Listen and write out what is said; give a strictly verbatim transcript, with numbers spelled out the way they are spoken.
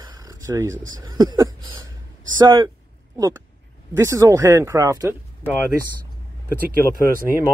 Jesus. So, look, this is all handcrafted by this particular person here.